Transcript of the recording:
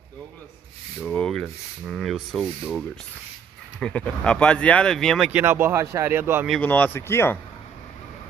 Douglas. Douglas. Eu sou o Douglas. Rapaziada, viemos aqui na borracharia do amigo nosso aqui, ó.